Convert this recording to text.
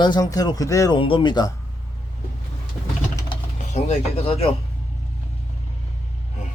한 상태로 그대로 온 겁니다. 상당히 깨끗하죠?